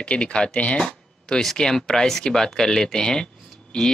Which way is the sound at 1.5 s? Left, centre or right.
Centre.